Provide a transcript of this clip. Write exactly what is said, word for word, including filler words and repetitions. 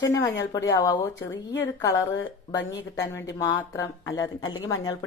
തന്നെ മഞ്ഞൾപ്പൊടി ആവാവോ, ചെറിയൊരു കളറ് ഭംഗി കിട്ടാൻ വേണ്ടി മാത്രം, അല്ലാതെ അല്ലെങ്കിൽ മഞ്ഞൾപ്പൊടി.